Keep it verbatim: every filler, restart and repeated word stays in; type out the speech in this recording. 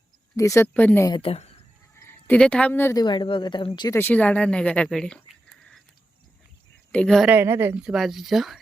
दिसत पण नाही आता. तिथे थांबणार ते वाट बघत आमची, तशी जाणार नाही घराकडे. ते घर आहे ना त्यांचं बाजूचं.